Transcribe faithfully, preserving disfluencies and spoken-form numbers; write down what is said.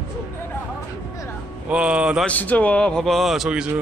힘들어, 힘들어. 와, 날씨 진짜 와, 봐봐, 저기 좀.